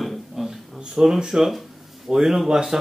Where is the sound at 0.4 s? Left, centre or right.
Centre.